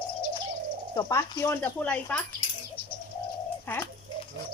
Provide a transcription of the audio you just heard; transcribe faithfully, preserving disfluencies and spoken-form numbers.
จบปะพี่อ้นจะพูดอะไรอีกปะ ฮะ